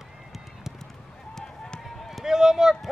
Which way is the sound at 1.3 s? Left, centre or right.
Centre.